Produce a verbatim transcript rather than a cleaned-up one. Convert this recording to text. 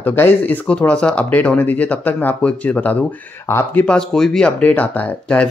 तो गाइज इसको थोड़ा सा अपडेट होने दीजिए, तब तक मैं आपको एक चीज़ बता दूं, आपके पास कोई भी अपडेट आता है, चाहे